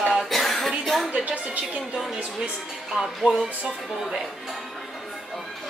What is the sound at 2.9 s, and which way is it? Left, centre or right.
Music, centre.